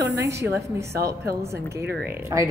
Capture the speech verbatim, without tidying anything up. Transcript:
So nice she left me salt pills and Gatorade. I